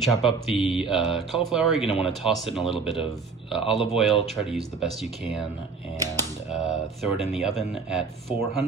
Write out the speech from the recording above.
Chop up the cauliflower. You're gonna wanna toss it in a little bit of olive oil. Try to use the best you can and throw it in the oven at 400.